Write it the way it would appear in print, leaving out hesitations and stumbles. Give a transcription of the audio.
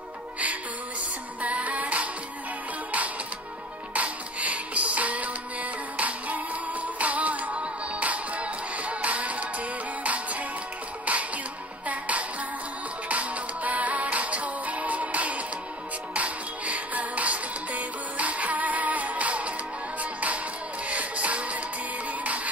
but with somebody new. You said I'll never move on, but it didn't take you that long. And nobody told me. I wish that they would have, so I didn't.